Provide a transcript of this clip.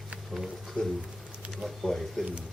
เขาขึ้น ก็ปล่อยขึ้น